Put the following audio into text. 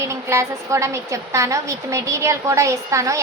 Classes కూడా మీకు చెప్తాను. విత్ మెటీరియల్ కూడా ఇస్తాను.